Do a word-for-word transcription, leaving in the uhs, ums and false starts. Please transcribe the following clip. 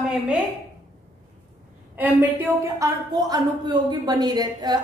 में मिट्टियों के को अनुपयोगी बनी रह।